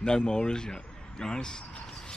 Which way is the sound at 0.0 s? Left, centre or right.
Left.